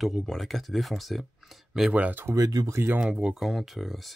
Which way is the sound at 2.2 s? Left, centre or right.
Right.